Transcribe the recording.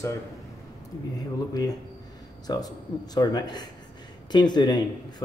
So if you have a look there. So sorry mate, 10:13.